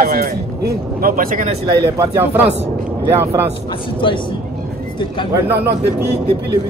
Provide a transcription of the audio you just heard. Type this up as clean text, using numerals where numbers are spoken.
Non, Bachekene Sila, il est parti en France. Il est en France. Assis-toi ici. Ouais, non, depuis le